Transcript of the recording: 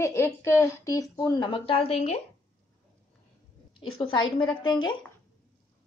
1 teaspoon नमक डाल देंगे। इसको साइड में रख देंगे।